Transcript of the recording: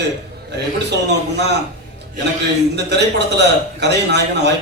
எப்படி சொல்லணும் அப்படின்னா, எனக்கு இந்த திரைப்படத்துல கதை நாயகனை வாய்ப்பு.